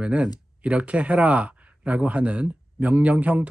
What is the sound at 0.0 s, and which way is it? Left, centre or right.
Speech, right.